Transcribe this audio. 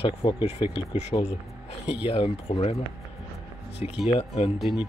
Chaque fois que je fais quelque chose, il y a un problème, c'est qu'il y a un déni.